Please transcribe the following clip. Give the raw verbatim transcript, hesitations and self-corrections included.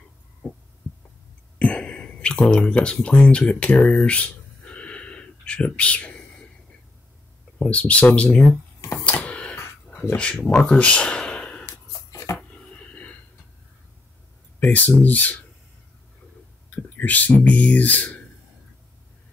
So clearly we've got some planes, we got carriers, ships, probably some subs in here. We got your markers, bases, your C Bs.